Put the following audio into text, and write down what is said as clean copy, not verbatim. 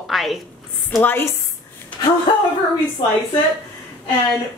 I slice, however we slice it, and